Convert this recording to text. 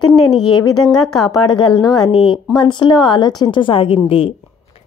నేను ఏ విధంగా కాపాడగలను అని మనసులో ఆలోచించసాగింది.